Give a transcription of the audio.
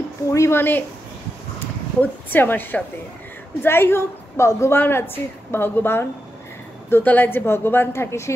পরিমাণে হচ্ছে আমার সাথে। যাই হোক, ভগবান আছে, ভগবান দোতলায় যে ভগবান থাকে সেই।